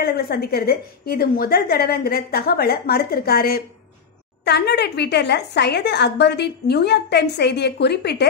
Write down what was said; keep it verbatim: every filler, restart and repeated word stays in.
சந்திக்கிறது இது முதல் தடவைங்கிற தகவலை மறுத்திருக்காரு. தன்னோட ட்விட்டர்ல Syed Akbaruddin New York times செய்தியை குறிப்பிட்டு.